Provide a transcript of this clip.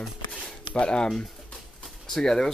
But so yeah, that was.